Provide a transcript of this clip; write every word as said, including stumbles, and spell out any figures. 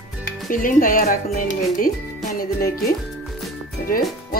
filling തയ്യാറാക്കുന്നതിന് വേണ്ടി ഞാനിതിലേക്ക് ഒരു